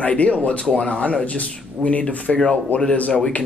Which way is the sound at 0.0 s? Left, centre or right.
Left.